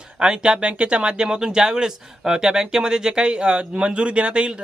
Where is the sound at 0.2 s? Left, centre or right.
Right.